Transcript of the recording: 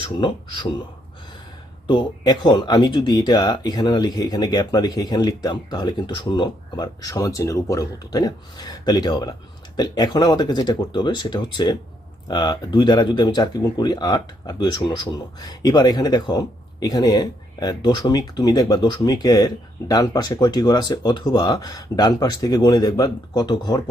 0 0। তো এখন আমি যদি এটা এখানে না লিখে, এখানে গ্যাপ না লিখে এখানে লিখতাম, তাহলে কিন্তু শূন্য আবার সমান চিহ্নের উপরে হতো, তাই না? তাহলে এটা হবে না। তাহলে এখন আমাদেরকে যেটা করতে হবে সেটা হচ্ছে 2 দ্বারা যদি আমি 4কে গুণ করি 8, আর 2 0 0। এবার এখানে দেখো, এখানে দশমিক তুমি দেখবা দশমিকের ডান পাশে কয়টি ঘর আছে, অথবা ডান পাশ থেকে গুণে দেখবা কত ঘর।